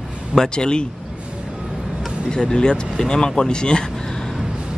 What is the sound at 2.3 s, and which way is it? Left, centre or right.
Speech, left.